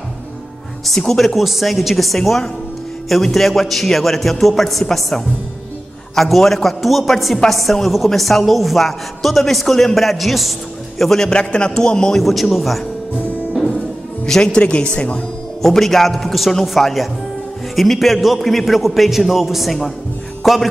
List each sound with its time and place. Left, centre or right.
0.8 s a woman's voice: centre
12.2 s a woman's voice: centre
14.2 s speech: centre
15.6 s a woman's voice: centre